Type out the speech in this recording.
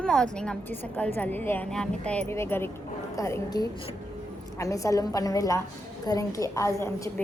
Morning. आमची सकाळ झालेली आहे आणि आम्ही तयारी वगैरे, कारण की आम्ही चाललो पनवेलला, कारण की आज आमची.